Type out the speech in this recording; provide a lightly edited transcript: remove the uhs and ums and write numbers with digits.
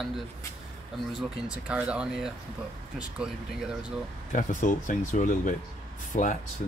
And was looking to carry that on here, but just gutted we didn't get the result. Gaffer thought things were a little bit flat.